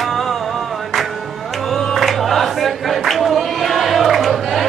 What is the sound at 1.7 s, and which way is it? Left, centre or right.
Choir, centre.